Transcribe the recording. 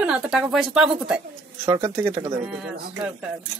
না তো টাকা পয়সা পাবো কোথায়? সরকার থেকে টাকা দেবে। সরকার।